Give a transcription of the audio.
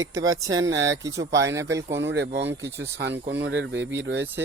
দেখতে পাচ্ছেন কিছু পাইনাপেল কনুর এবং কিছু সান কনুরের বেবি রয়েছে।